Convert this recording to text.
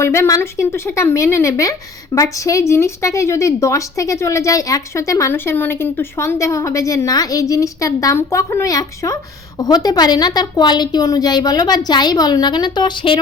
বলবে, মানুষ কিন্তু সেটা মেনে নেবে। বাট সেই জিনিসটাকে যদি 10 থেকে চলে যায় 100-তে, মানুষের মনে কিন্তু সন্দেহ হবে যে না, এই জিনিসটার দাম কখনোই 100 হতে পারে না, তার কোয়ালিটি অনুযায়ী বলো বা যাই বলো না কেন। তো সেই।